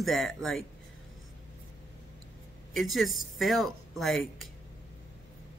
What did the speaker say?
That. Like, it just felt like.